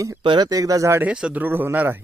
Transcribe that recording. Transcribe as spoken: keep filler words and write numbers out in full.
परत एकदा झाड हे सदृढ होणार आहे.